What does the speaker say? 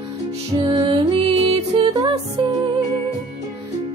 Surely to the sea.